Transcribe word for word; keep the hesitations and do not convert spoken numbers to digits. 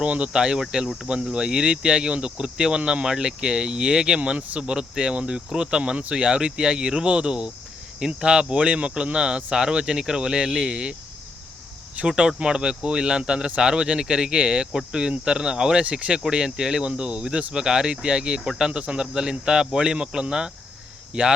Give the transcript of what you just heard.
ಒಂದು ತಾಯಿ ಹೊಟ್ಟೆಯಲ್ಲಿ ಹುಟ್ಟು ಬಂದಿಲ್ವ? ಈ ರೀತಿಯಾಗಿ ಒಂದು ಕೃತ್ಯವನ್ನು ಮಾಡಲಿಕ್ಕೆ ಹೇಗೆ ಮನಸ್ಸು ಬರುತ್ತೆ? ಒಂದು ವಿಕೃತ ಮನಸ್ಸು ಯಾವ ರೀತಿಯಾಗಿ ಇರ್ಬೋದು? ಇಂಥ ಬೋಳಿ ಮಕ್ಕಳನ್ನ ಸಾರ್ವಜನಿಕರ ವಲಯಲ್ಲಿ ಶೂಟೌಟ್ ಮಾಡಬೇಕು, ಇಲ್ಲ ಅಂತಂದರೆ ಸಾರ್ವಜನಿಕರಿಗೆ ಕೊಟ್ಟು ಇಂಥವ್ರನ್ನ ಅವರೇ ಶಿಕ್ಷೆ ಕೊಡಿ ಅಂತೇಳಿ ಒಂದು ವಿಧಿಸ್ಬೇಕು. ಆ ರೀತಿಯಾಗಿ ಕೊಟ್ಟಂಥ ಸಂದರ್ಭದಲ್ಲಿ ಇಂಥ ಬೋಳಿ ಮಕ್ಕಳನ್ನ ಯಾರು.